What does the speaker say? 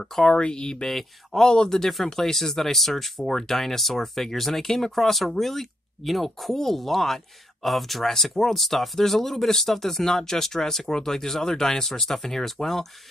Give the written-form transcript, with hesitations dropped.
Mercari, eBay, all of the different places that I searched for dinosaur figures, and I came across a really, you know, cool lot of Jurassic World stuff. There's a little bit of stuff that's not just Jurassic World, like there's other dinosaur stuff in here as well.